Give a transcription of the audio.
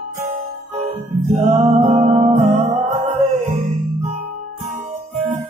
Darling.